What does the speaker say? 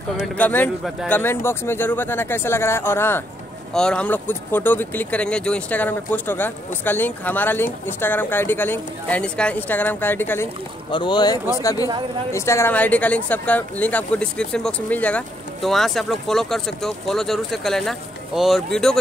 Comment box में जरूर बताना कैसा लग रहा है। और हाँ, और हम लोग कुछ फोटो भी क्लिक करेंगे जो इंस्टाग्राम पे पोस्ट होगा, उसका लिंक, हमारा लिंक, इंस्टाग्राम का आईडी का लिंक एंड इसका इंस्टाग्राम का आईडी का लिंक, और वो है उसका भी इंस्टाग्राम आईडी का लिंक, सबका लिंक आपको डिस्क्रिप्शन बॉक्स में मिल जाएगा। तो वहाँ से आप लोग फॉलो कर सकते हो, फॉलो जरूर से कर लेना और वीडियो को।